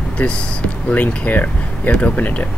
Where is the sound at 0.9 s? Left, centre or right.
Left.